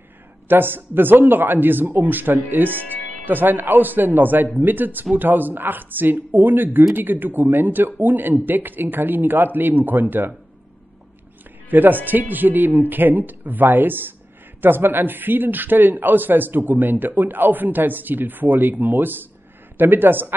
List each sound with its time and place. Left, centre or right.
0.5 s speech: right
11.7 s speech: right